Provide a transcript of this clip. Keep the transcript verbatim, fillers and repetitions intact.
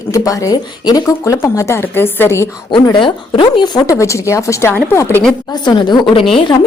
இங்க பாரு, எனக்கும் குழப்பமா தான் இருக்கு. சரி, உன்னோட ரோமியோ போட்டோ வச்சிருக்கியா? ஃபர்ஸ்ட் அனுப்பு அப்படின்னு சொன்னதும் உடனே ரம்யா.